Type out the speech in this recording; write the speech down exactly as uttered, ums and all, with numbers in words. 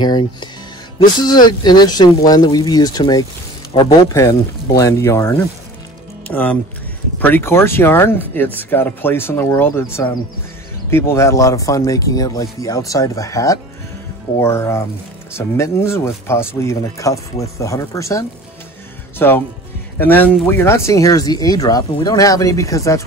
Herring. This is a, an interesting blend that we've used to make our bullpen blend yarn. Um, pretty coarse yarn. It's got a place in the world. It's um, people have had a lot of fun making it like the outside of a hat or um, some mittens with possibly even a cuff with the hundred percent. So, and then what you're not seeing here is the A-drop, and we don't have any because that's